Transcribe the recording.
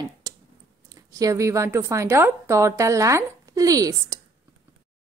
Here we want to find out total and least.